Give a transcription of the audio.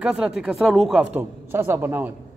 Kasrati kasra lagu kaaftoomo, saasaa bannaan waay.